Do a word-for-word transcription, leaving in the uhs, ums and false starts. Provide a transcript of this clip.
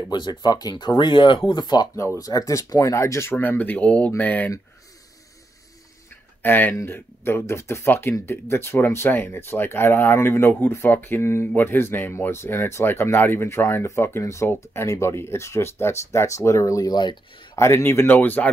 Was it fucking Korea? Who the fuck knows? At this point, I just remember the old man and the, the, the fucking, that's what I'm saying. It's like, I, I don't even know who the fucking, what his name was. And it's like, I'm not even trying to fucking insult anybody. It's just, that's, that's literally like, I didn't even know his, I